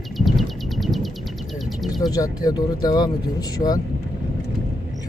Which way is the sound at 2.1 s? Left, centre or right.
Centre.